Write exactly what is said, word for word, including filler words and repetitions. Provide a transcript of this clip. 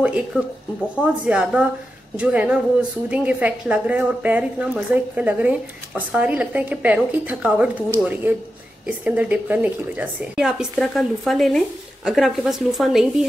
एक बहुत ज़्यादा जो है ना वो सूदिंग इफेक्ट लग रहा है और पैर इतना मज़े के लग रहे हैं और सारी लगता है कि पैरों की थकावट दूर हो रही है इसके अंदर डिप करने की वजह से। आप इस तरह का लूफा ले लें, अगर आपके पास लूफा नहीं भी।